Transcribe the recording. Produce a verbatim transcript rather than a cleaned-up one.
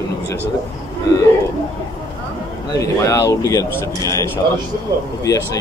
Günümüzü yaşadık. Ee, o ne bileyim ayağı uğurlu gelmiştir dünyaya inşallah. Bir yaşına.